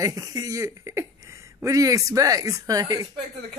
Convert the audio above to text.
Like, what do you expect? Like, I expected a